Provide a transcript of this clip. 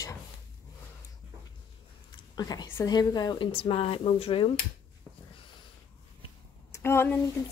Okay, so here we go into my mum's room. Oh, and then you can